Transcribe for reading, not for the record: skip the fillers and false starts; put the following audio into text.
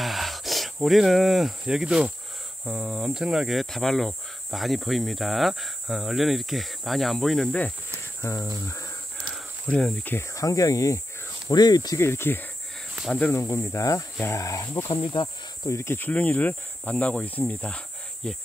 올해는 여기도 엄청나게 다발로 많이 보입니다. 원래는 이렇게 많이 안 보이는데 올해는 이렇게 환경이 올해의 비가 이렇게 만들어 놓은 겁니다. 야, 행복합니다. 또 이렇게 줄렁이를 만나고 있습니다. 예.